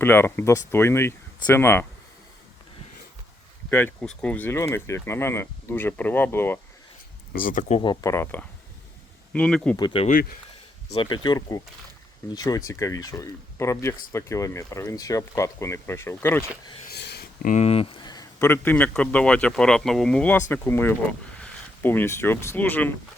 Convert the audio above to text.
Екземпляр достойний. Ціна 5 кусков зелених, як на мене, дуже приваблива за такого апарата. Ну, не купите ви за п'ятерку нічого цікавішого. Пробіг 100 км, він ще обкатку не пройшов. Коротше, перед тим, як віддавати апарат новому власнику, ми його повністю обслужимо.